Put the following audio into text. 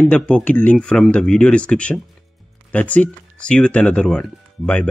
The Pockit link from the video description. That's it. See you with another one. Bye bye.